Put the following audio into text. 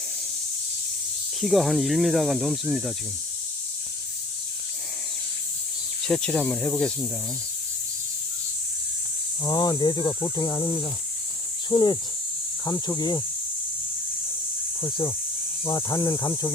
키가 한 1m가 넘습니다. 지금 채취를 한번 해보겠습니다. 아, 내두가 보통이 아닙니다. 손에 감촉이 벌써 와 닿는 감촉이.